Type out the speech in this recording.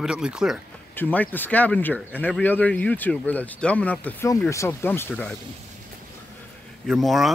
Evidently clear. To Mike the Scavenger and every other YouTuber that's dumb enough to film yourself dumpster diving. You're moron.